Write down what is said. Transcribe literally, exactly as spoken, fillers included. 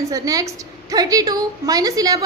Answer. Next thirty two minus eleven.